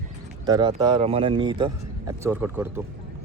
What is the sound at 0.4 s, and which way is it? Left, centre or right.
Speech, centre.